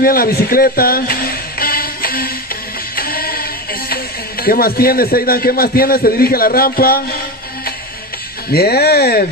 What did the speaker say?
Bien la bicicleta. ¿Qué más tiene, Seidan? ¿Qué más tiene? Se dirige a la rampa. Bien.